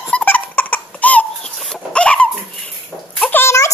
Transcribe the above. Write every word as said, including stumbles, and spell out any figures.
Okay, now.